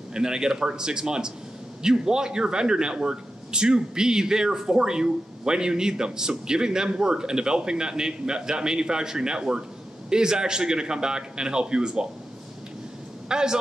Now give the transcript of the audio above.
and then I get a part in 6 months. You want your vendor network to be there for you when you need them. So giving them work and developing that manufacturing network is actually going to come back and help you as well. As